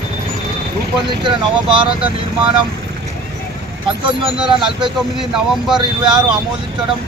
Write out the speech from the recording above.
రూపొందించిన నవభారత నిర్మాణం 1949 నవంబర్ 26 ఆమోదించడం.